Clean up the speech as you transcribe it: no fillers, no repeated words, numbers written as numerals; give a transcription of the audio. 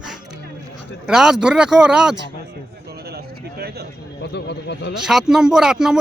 রাজ ধরে রাখো রাজ। 7 নম্বর 8 নম্বর।